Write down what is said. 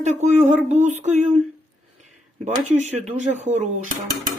Такою гарбузкою. Бачу, що дуже хороша.